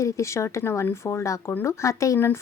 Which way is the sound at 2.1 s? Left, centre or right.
Left.